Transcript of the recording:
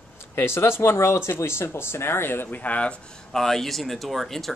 Okay, so that's one relatively simple scenario that we have using the door